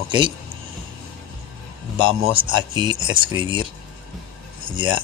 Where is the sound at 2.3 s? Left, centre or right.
Centre.